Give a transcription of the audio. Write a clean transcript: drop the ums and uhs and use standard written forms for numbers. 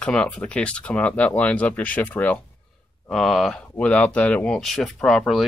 Come out for the case to come out. That lines up your shift rail. Without that, it won't shift properly.